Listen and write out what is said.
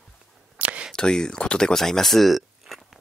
ということでございます。